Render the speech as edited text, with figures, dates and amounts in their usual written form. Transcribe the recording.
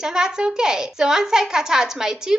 And that's okay. So once I cut out my two